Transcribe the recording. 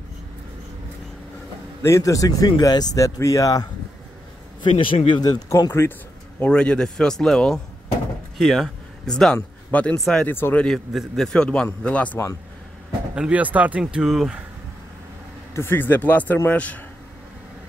The interesting thing, guys, that we are finishing with the concrete already. The first level here is done, but inside it's already the third one, the last one. And we are starting to fix the plaster mesh.